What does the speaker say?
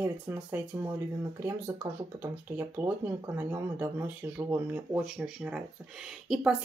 Появится на сайте мой любимый крем, закажу, потому что я плотненько на нем и давно сижу. Он мне очень-очень нравится. И